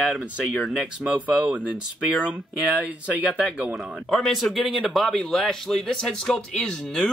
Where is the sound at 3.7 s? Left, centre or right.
Centre.